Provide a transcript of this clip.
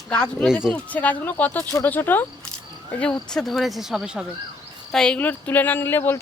গাছগুলো দেখুন, উচ্ছে গাছগুলো কত ছোট ছোট, এই যে উচ্ছে ধরেছে সবে সবে। তাই এগুলো তুলে না নিলে বলছে।